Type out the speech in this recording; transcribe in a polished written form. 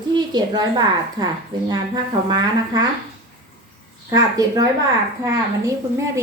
ที่700 บาทค่ะ เป็นงานผ้าขาวม้านะคะ ค่ะ700 บาทค่ะ วันนี้คุณแม่